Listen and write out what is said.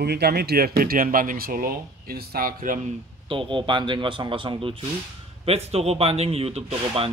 Hubungi kami di FB Dian Pancing Solo, Instagram Toko Pancing 007, page Toko Pancing, YouTube Toko Pancing.